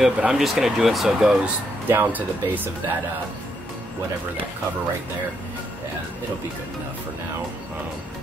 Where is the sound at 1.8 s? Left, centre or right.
Right.